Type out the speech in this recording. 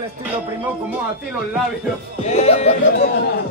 Estilo primo como a ti los labios.